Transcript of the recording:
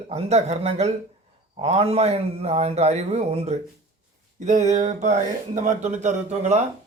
அந்த கர்ணங்கள், ஆன்மா என்ற அறிவு ஒன்று. இதை இப்போ இந்த மாதிரி 96 தத்துவங்களாக.